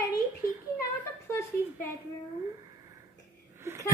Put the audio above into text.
Peeking out of the plushie's bedroom.